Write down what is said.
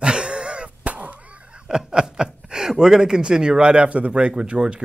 We're going to continue right after the break with George.